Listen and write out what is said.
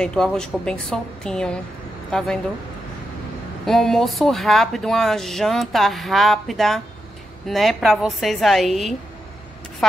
Gente, o arroz ficou bem soltinho, tá vendo? Um almoço rápido, uma janta rápida, né, pra vocês aí.